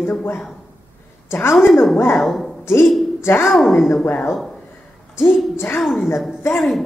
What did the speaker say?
The well. Down in the well, deep down in the well, deep down in the very